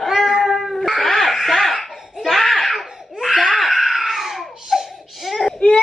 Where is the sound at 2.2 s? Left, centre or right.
Centre.